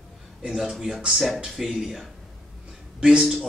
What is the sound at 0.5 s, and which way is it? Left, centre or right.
Speech, centre.